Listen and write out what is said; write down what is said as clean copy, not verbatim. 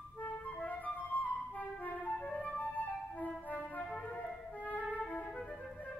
(no speech)